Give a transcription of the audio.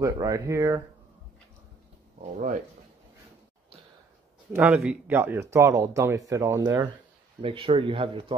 Right here. All right. Now that you got your throttle dummy fit on there, make sure you have your throttle.